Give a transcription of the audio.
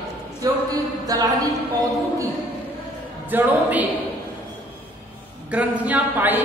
क्योंकि दलहनी पौधों की जड़ों में ग्रंथियां पाई।